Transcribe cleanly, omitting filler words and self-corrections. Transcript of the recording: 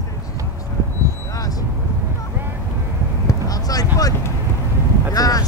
Yes. Outside foot. That's enough.